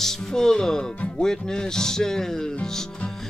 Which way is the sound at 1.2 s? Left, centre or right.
Centre.